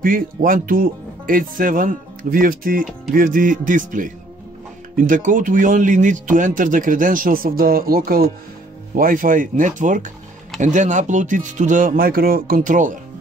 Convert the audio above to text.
P1287 VFD display. In the code we only need to enter the credentials of the local Wi-Fi network and then upload it to the microcontroller.